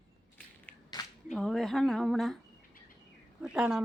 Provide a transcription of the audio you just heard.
હવે હા ને હમણાં અટાણા.